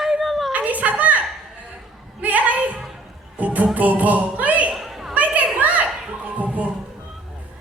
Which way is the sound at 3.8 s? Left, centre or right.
Right.